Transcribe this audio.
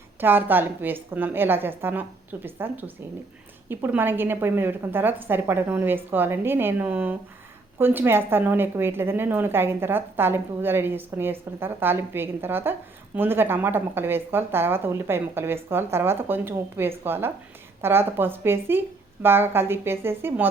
చారు తాలింపు వేసుకుందాం. ఎలా చేస్తానో చూపిస్తాను, చూసేయండి. ఇప్పుడు మనం గిన్నె పొయ్యి మీద పెట్టుకున్న తర్వాత సరిపడా నూనె వేసుకోవాలండి. నేను కొంచెం వేస్తాను, నూనె ఎక్కువ వేయట్లేదండి. నూనె కాగిన తర్వాత తాలింపు రెడీ చేసుకుని వేసుకున్న తర్వాత తాలింపు వేగిన తర్వాత ముందుగా టమాటా ముక్కలు వేసుకోవాలి, తర్వాత ఉల్లిపాయ ముక్కలు వేసుకోవాలి, తర్వాత కొంచెం ఉప్పు వేసుకోవాలి, తర్వాత పసుపు వేసి బాగా కలిదిప్పేసేసి మూత.